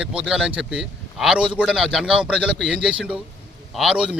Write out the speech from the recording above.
పొద్దుగాలని చెప్పి ఆ రోజు కూడా నా జనగామ ప్రజలకు ఏం చేసిండు? ఆ రోజు.